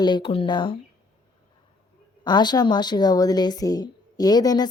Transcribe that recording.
లేకుండా ఆషామాషిగా వదిలేసి ఏదైనా.